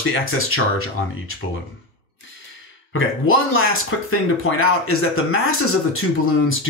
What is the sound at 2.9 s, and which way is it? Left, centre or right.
Speech, left.